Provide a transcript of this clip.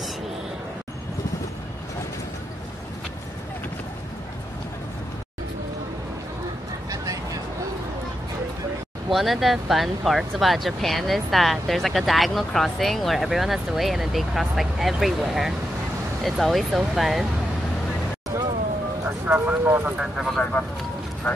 One of the fun parts about Japan is that there's like a diagonal crossing where everyone has to wait and then they cross like everywhere. It's always so fun. スクランブル交差点でございます。